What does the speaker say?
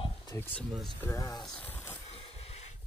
Take some of this grass.